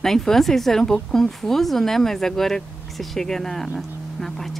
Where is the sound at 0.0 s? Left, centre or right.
Centre.